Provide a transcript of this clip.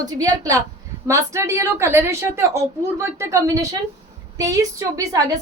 Cooch Behar club, mustard yellow কালারের সাথে অপূর্ব একটা কম্বিনেশন। 23-24 আগস্ট।